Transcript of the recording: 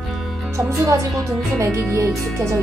점수 가지고 등수 매기기에 익숙해져.